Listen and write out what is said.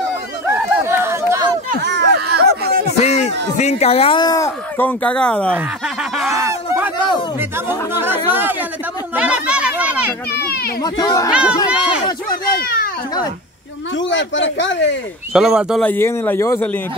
Sí, sin cagada, con cagada. Le damos un abrazo a ella, le damos un abrazo. Sugar, para acá, ve. Solo faltó la Jenny y la Jocelyn.